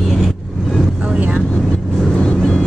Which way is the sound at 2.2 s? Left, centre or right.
Centre.